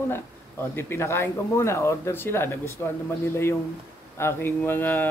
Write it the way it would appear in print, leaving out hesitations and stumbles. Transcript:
O, di pinakain ko muna, order sila. Nagustuhan naman nila yung aking mga